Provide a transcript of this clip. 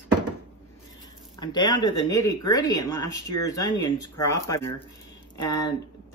I'm down to the nitty gritty in last year's onions crop, and